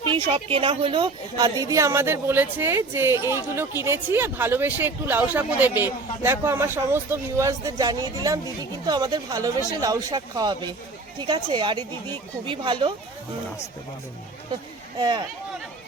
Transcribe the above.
সব কেনা হলো। আর দিদি আমাদের বলেছে যে এইগুলো কিনেছি আর ভালোবেসে একটু লাউ শাকও দেবে। দেখো আমার সমস্ত ভিউয়ার্সদের জানিয়ে দিলাম, দিদি কিন্তু আমাদের ভালোবেসে লাউ শাক খাওয়াবে, ঠিক আছে? আর এই দিদি খুবই ভালো। হ্যাঁ।